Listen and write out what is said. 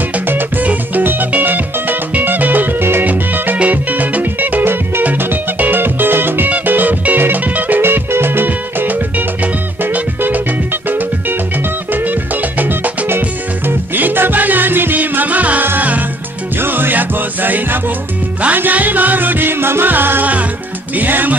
Nitafanya nini mama juu yako Zainabu? Fanya imarudi mama, mie.